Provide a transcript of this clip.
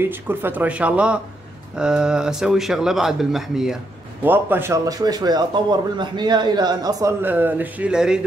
كل فترة ان شاء الله أسوي شغله بعد بالمحميه، وابقى ان شاء الله شوي شوي أطور بالمحميه إلى ان أصل للشيء اللي أريده.